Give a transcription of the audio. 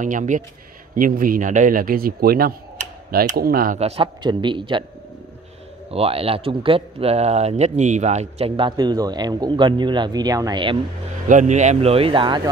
Anh em biết. Nhưng vì là đây là cái dịp cuối năm đấy, cũng là sắp chuẩn bị trận gọi là chung kết nhất nhì và tranh 34 rồi, em cũng gần như là video này em gần như em lới giá cho.